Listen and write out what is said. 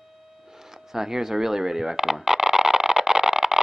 So here's a really radioactive one.